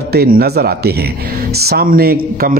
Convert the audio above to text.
नजर आते हैं। सामने कमरे।